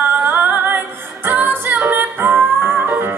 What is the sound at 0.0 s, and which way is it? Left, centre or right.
Music, right.